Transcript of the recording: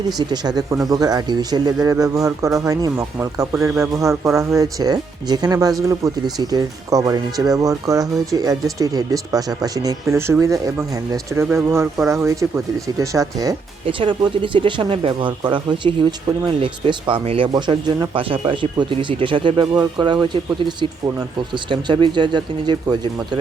সিটের সাথে কোনো প্রকার আর্টিফিশিয়াল লেদারের ব্যবহার করা হয়নি, মখমল কাপড়ের ব্যবহার করা হয়েছে। যেখানে বাসগুলো প্রতিটি সিটের কভারের নিচে ব্যবহার করা হয়েছে অ্যাডজাস্টেড হেডরেস্ট, পাশাপাশি নেক পিলো সুবিধা এবং হ্যান্ডরেস্টেরও ব্যবহার করা হয়েছে প্রতিটি সিটের সাথে। এছাড়া প্রতিটি সিটের সামনে ব্যবহার করা হয়েছে হিউজ পরিমাণ লেগ স্পেস পা মেলে বসার জন্য। পাশাপাশি প্রতিটি সিটের সাথে ব্যবহার করা হয়েছে প্রতিটি সিট 4 4 সিস্টেম চাবি, যাতে নিজের প্রয়োজন মতো।